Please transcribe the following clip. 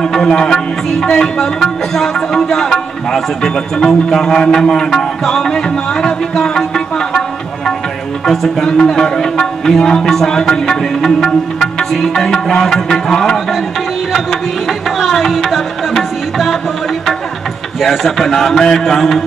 बुलाई। सीतई बरु सहु जाई। मास दिवस मऊ कहा न माना। तो मैं मार बिगाड़ी कृपाना। भवन गयउ दस कंदर इहाँ पिशाचनि वृंद। सीतई त्रास दिखावन। श्री रघुबीर आई तब तब सीता बोली पटा। यह सपना मैं कहूँ।